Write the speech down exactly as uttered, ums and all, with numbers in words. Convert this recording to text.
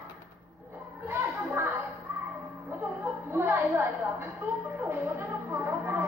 그냥 좀 봐. 일로와, 일로와, 일로와. 조금 더 어디로 가라.